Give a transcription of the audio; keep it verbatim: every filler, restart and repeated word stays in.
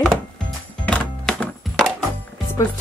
It's supposed